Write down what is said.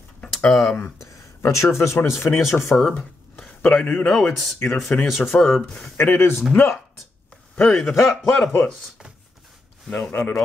Not sure if this one is Phineas or Ferb, but I do know it's either Phineas or Ferb, and it is not Perry the Platypus. No, not at all.